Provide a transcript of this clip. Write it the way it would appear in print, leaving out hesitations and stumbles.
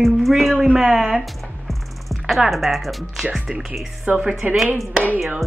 Really mad. I got a backup just in case. So for today's video,